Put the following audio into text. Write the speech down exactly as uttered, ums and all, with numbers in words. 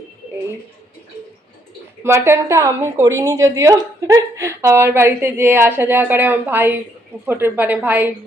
এই মাটনটা আমি করিনি যদিও, আমার বাড়িতে যে আসা যাওয়া করে আমার ভাই, ফটো মানে ভাই।